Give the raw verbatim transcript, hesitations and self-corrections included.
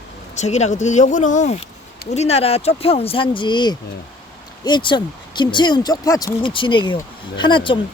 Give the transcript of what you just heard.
저기라고. 요거는 우리나라 쪽파 원산지 네. 예천 김채윤 쪽파 전구 진액이에요. 네. 하나 좀.